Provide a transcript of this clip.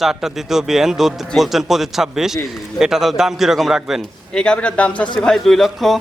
চারটা দ্বিতীয় বিয়েন, দুধ বলছেন 25-26। এটা তাহলে দাম কিরকম রাখবেন? এই গাভীটার দাম চাচ্ছি ভাই 2 লক্ষ।